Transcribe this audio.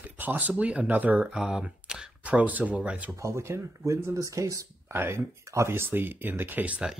Possibly another pro-civil rights Republican wins in this case. Obviously, in the case that,